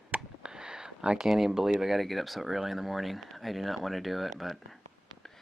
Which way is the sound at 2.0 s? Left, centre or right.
Centre.